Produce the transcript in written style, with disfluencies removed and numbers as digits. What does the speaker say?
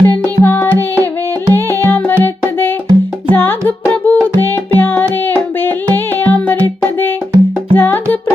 نوارے ویلے امرت دے، جاگ پربھو دے پیارے ویلے امرت دے، جاگ۔